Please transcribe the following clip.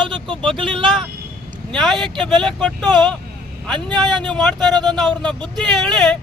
ಯಾವುದಕ್ಕೂ ಬಗ್ಲಿಲ್ಲ. ನ್ಯಾಯಕ್ಕೆ ಬೆಲೆ ಕೊಟ್ಟು ಅನ್ಯಾಯ ನೀವು ಮಾಡ್ತಾ ಇರೋದನ್ನ ಅವ್ರನ್ನ ಬುದ್ಧಿ ಹೇಳಿ.